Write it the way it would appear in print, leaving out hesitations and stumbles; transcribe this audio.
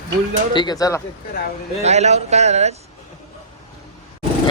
ठीक आहे, चला. काय लावून काय झालं?